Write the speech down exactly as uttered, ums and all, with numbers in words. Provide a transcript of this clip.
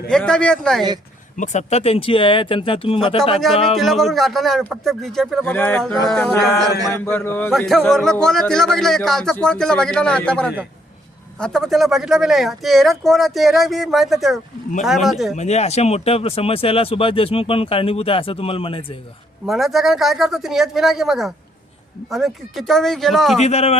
एकदा बी येत नाही. मग सत्ता त्यांची आहे, त्यांना तुम्ही मतं सत्ता म्हणजे आम्ही टाकता. मग तिला बघून घातलं नाही, आम्ही फक्त बीजेपीला बघून घालतो. फक्त वरलं कोण आहे तिला बघितलं, कालचं कोण तिला बघितलं नाही आतापर्यंत. आता पण त्याला बघितलं बी नाही. ते एरियात कोण आहे ते एरिया बी माहित नाही ते साहेबाला म- म्हणजे ते. म्हणजे अशा मोठ्या समस्याला सुभाष देशमुख पण कारणीभूत आहे असं तुम्हाला म्हणायचं आहे का? मनाचं काय काय करतो तिने येत बी नाही की मग आम्ही कि- किती वेळी गेलो. किती दर.